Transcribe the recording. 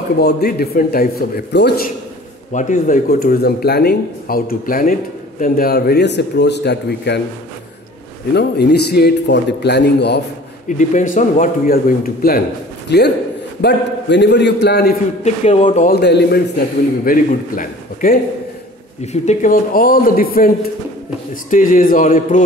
About the different types of approach, what is the ecotourism planning, how to plan it. Then there are various approaches that we can, initiate for the planning of. It depends on what we are going to plan. Clear? But whenever you plan, if you take care about all the elements, that will be very good plan. Okay? If you take care about all the different stages or approach.